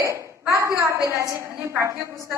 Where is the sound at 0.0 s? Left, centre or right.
Right.